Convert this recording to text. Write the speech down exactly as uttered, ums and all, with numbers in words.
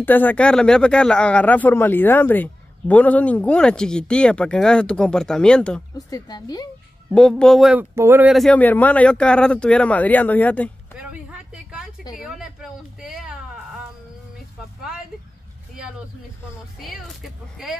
Esa Carla, mira pa' Carla, agarrar formalidad, hombre. Vos no sos ninguna chiquitilla para que hagas tu comportamiento. ¿Usted también? Vos, vos, vos, vos, bueno, hubiera sido mi hermana, yo cada rato estuviera madreando, fíjate. Pero fíjate, Canche, que yo le pregunté a, a mis papás y a los mis conocidos que por qué.